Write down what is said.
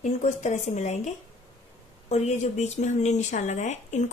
इनको इस तरह से मिलाएंगे और ये जो बीच में हमने निशान लगाया इनको।